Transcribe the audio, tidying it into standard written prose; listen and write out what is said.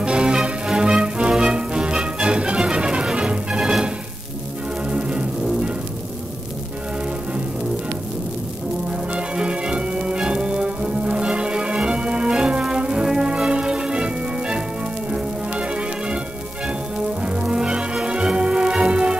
(no speech)